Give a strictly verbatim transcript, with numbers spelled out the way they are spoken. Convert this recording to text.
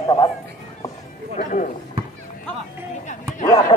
Ya.